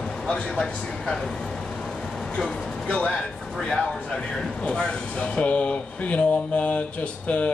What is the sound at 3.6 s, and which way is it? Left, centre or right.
Speech, centre.